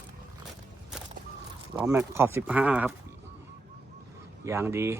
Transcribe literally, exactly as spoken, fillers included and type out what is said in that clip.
ล้อแม็กขอบ สิบห้า ครับ ยางดี